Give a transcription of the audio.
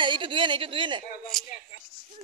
একটু ধুয়ে নে, একটু ধুয়ে নে।